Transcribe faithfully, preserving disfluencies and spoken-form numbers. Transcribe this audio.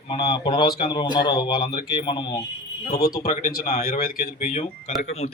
మన పునరావాస కేంద్రంలో ఉన్నారో వాళ్ళందరికీ మనము ప్రభుత్వం ప్రకటించిన ఇరవై ఐదు కేజీల బియ్యం కార్యక్రమం.